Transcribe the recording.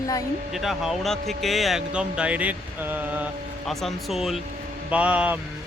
line, যেটা হাওড়া থেকে একদম ডাইরেক্ট আসানসোল বা